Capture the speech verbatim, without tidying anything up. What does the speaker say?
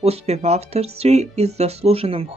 У співавторстві із заслуженим.